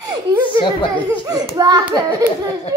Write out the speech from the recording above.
You just did the rock, paper, scissors.